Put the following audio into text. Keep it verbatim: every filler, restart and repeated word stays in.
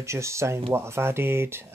Just saying what I've added.